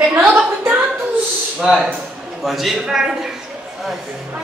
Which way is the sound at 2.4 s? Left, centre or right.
Centre.